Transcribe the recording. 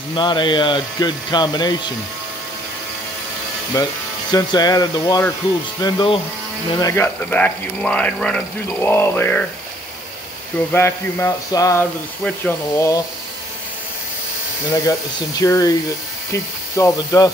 Not a good combination. But since I added the water-cooled spindle, and then I got the vacuum line running through the wall there to a vacuum outside with a switch on the wall. Then I got the Century that keeps all the dust.